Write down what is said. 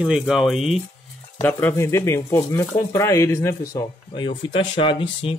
Legal aí. Dá pra vender bem. O problema é comprar eles, né, pessoal? Aí eu fui taxado em 5.